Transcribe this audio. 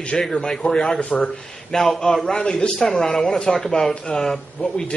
Jaeger, my choreographer. Now, Riley, this time around, I want to talk about what we did.